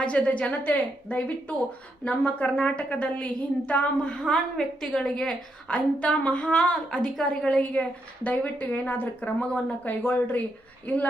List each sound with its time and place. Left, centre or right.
0.0 s a woman's voice: centre